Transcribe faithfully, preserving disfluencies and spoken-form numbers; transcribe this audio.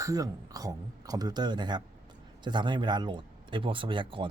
เครื่องของคอมพิวเตอร์นะครับ จะทำให้เวลาโหลดไอ้พวกทรัพยากร